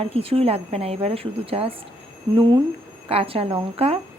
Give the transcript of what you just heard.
আর কিছুই লাগবে না। এবারে শুধু জাস্ট নুন, কাঁচা লঙ্কা।